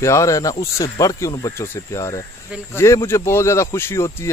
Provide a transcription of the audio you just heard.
प्यार है ना, उससे बढ़ के उन बच्चों से प्यार है। ये मुझे बहुत ज्यादा खुशी होती है।